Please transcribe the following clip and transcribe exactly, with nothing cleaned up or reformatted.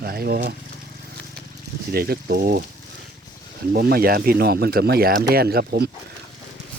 หลายบ่ สิได้จักโต คันบ่มายามพี่น้องเพิ่นก็มายามแทนครับผม